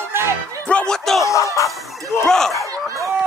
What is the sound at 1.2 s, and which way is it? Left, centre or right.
Music, left.